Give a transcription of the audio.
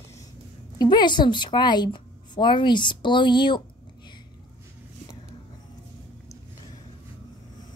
You better subscribe before we blow you.